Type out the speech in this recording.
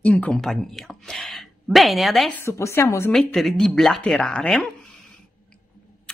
In compagnia. Bene, adesso possiamo smettere di blaterare.